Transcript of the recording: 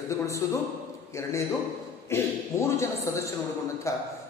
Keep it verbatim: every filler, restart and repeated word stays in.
ರದ್ದುಗೊಳಿಸುವುದು. ಎರಡನೇದು, ಮೂರು ಜನ ಸದಸ್ಯರು ಒಳಗೊಂಡಂತಹ.